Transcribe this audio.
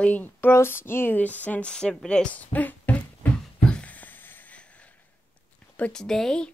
Bros use sensitive. But today,